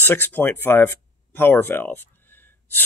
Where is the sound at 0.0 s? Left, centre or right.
Left.